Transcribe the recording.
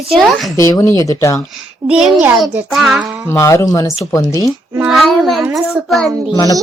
దేవుని ఎదుట దేవుని ఎదుట మారు మనసు పొంది మారు మనసు పొంది మన.